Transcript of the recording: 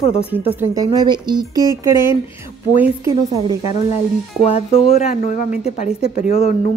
Por 239. ¿Y qué creen? Pues que nos agregaron la licuadora nuevamente para este periodo.